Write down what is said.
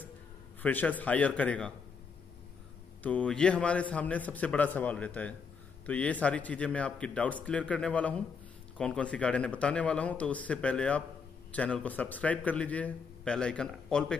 Freshers higher करेगा। तो ये हमारे सामने सबसे बड़ा सवाल रहता है। तो ये सारी चीज़ें मैं आपकी डाउट्स क्लियर करने वाला हूँ, कौन कौन सी गार्डन है बताने वाला हूँ। तो उससे पहले आप चैनल को सब्सक्राइब कर लीजिए, bell icon all पे।